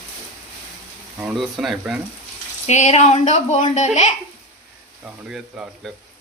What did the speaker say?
Round వస్తున్నా ఎప్పుడైనా? ఏ రౌండో బోండోలే. రౌండ్గా అయితే రావట్లేవు.